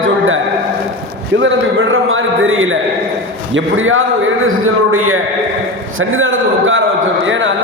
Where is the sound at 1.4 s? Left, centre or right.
Right.